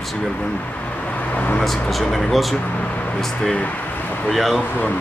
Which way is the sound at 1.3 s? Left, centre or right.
Left.